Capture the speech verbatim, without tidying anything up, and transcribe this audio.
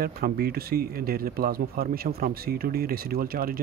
From B to C there is a plasma formation, from C to D residual charge.